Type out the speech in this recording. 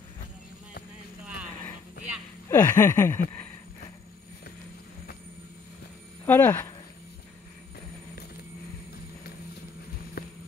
Aduh.